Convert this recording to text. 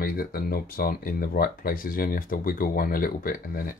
Me that the knobs aren't in the right places. You only have to wiggle one a little bit and then it